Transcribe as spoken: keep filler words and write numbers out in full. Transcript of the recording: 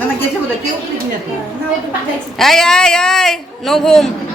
এই এই এই, নো ঘুম।